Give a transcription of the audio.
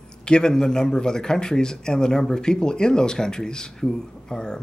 Given the number of other countries and the number of people in those countries who are